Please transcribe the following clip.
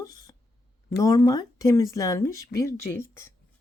Normal temizlenmiş bir cilt.